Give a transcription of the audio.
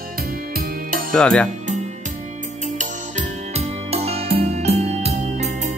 Rất là đẹp.